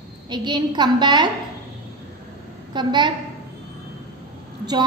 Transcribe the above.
Again come back, come back. Join.